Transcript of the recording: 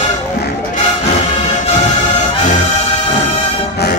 (no speech)